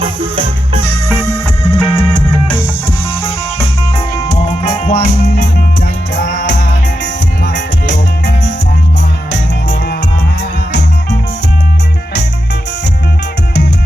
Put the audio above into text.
หมอกและควันจางจางๆมากับลมบางบาง